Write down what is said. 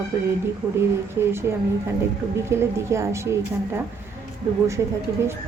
Ready করে রেখে এসে আমি এখানটা একটু বিকেলের দিকে আসি, এইখানটা একটু বসে থাকি, বেশ।